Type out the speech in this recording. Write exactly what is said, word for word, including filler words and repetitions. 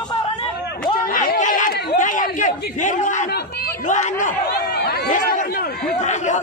फेरि लो हान्नु।